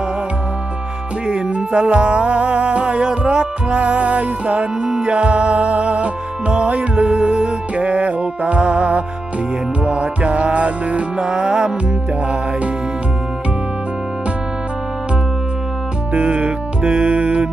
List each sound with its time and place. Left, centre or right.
1.3 s music: right
11.2 s music: centre
16.1 s music: right